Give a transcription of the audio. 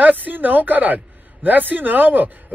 É assim não, caralho. Não é assim não, meu.